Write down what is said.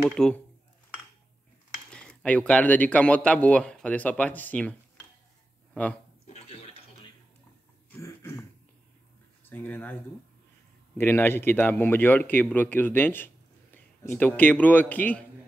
Motor. Aí o cara da dica, a moto tá boa. Fazer só a parte de cima. Ó. Essa engrenagem do? Engrenagem aqui da bomba de óleo, quebrou aqui os dentes. Então quebrou aqui.